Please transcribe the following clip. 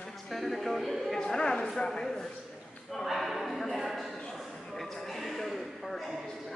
It's better to go. I don't have a truck either. It's better to go to the park and just.